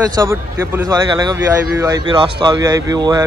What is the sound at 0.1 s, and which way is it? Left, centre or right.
Speech, centre.